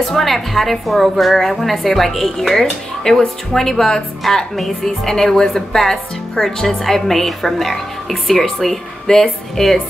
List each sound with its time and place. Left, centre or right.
0.0 s a woman's voice: centre